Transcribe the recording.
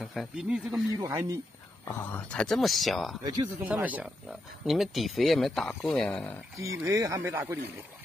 比你这个密度还密。啊，才这么小啊！就是这么小，你们底肥也没打过呀？底肥还没打过底肥。